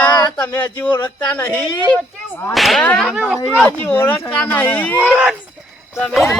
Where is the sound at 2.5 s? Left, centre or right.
Centre.